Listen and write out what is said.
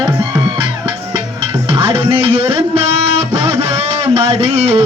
அடினை இருந்தா போதும் அடி.